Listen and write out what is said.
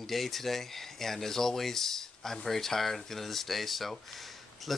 Day today, and as always, I'm very tired at the end of this day, so let's